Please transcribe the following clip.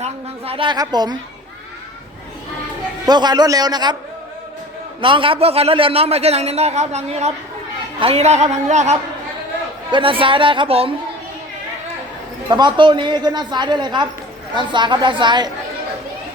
ทางซ้ายได้ครับผม เพื่อความรวดเร็วนะครับ น้องครับเพื่อความรวดเร็วน้องไปขึ้นทางนี้ได้ครับทางนี้ครับ ทางนี้ได้ครับทางนี้ได้ครับ ขึ้นด้านซ้ายได้ครับผม เฉพาะตู้นี้ขึ้นด้านซ้ายได้เลยครับด้านซ้ายครับด้านซ้าย